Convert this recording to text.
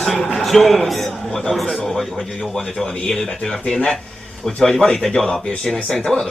Jones. Volt arról szó, hogy jó van, hogy valami élőbe történne. Úgyhogy van itt egy alap, és én szerintem oda.